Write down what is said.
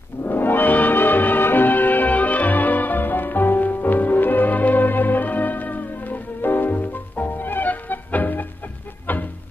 (no speech)